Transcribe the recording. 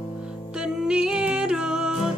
The needle.